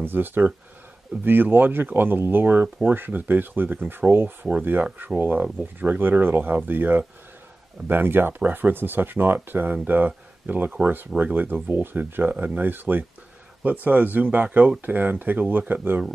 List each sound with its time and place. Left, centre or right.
0.0 s speech: right
8.4 s speech: right